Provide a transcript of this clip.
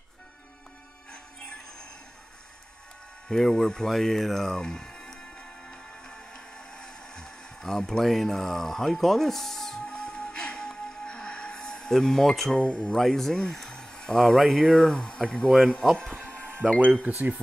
Here we're playing, I'm playing, how you call this? Immortal Rising. Right here, I could go ahead and up. That way we can see.